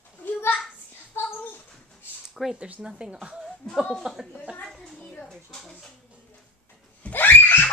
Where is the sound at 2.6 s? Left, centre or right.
Centre.